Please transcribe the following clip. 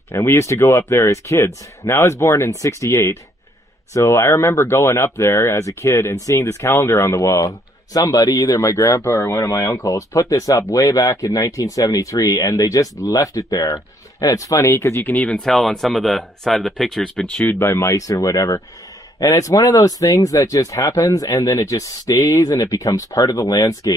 And we used to go up there as kids. Now I was born in 68, so I remember going up there as a kid and seeing this calendar on the wall. Somebody, either my grandpa or one of my uncles, put this up way back in 1973, and they just left it there. And it's funny because you can even tell on some of the side of the picture it's been chewed by mice or whatever. And it's one of those things that just happens and then it just stays and it becomes part of the landscape.